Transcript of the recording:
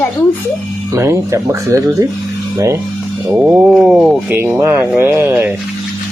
ดูสิ ไหนจับมะเขือดูสิไหน โอ้เก่งมากเลย